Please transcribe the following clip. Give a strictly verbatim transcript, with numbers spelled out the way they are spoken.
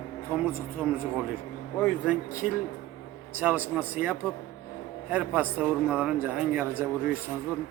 Tomurcuk tomurcuk oluyor. O yüzden kil çalışması yapıp her pasta vurmadan önce hangi araca vuruyorsanız vurun.